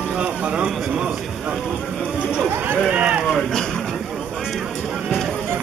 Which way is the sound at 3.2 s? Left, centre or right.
Centre.